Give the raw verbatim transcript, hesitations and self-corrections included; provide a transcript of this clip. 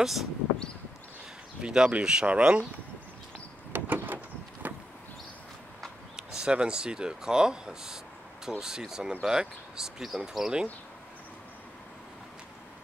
V W Sharan, seven-seater car, has two seats on the back, split and folding.